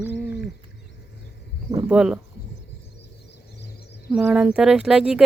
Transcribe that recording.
બોલો, માણસને તરસ લાગી ગઈ.